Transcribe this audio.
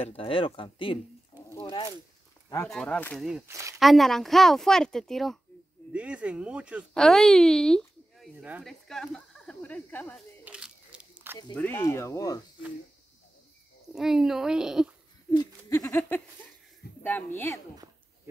Verdadero cantil. Coral. Ah, coral, que diga. Anaranjado, fuerte tiró. Dicen muchos que... Ay. Mira. Pura escama de Brilla vos. Ay, no. Da miedo.